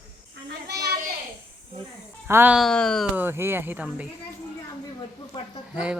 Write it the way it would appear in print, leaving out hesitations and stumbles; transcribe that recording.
हा, हे आहेत आंबे. हे.